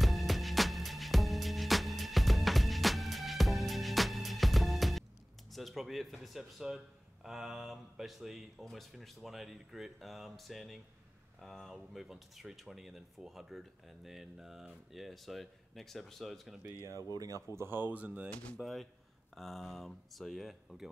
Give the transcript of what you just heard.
So that's probably it for this episode. Basically almost finished the 180 degree sanding. We'll move on to 320 and then 400, and then yeah, so next episode is going to be welding up all the holes in the engine bay. So yeah, I'll get